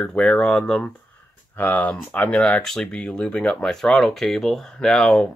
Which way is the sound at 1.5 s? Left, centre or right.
Left.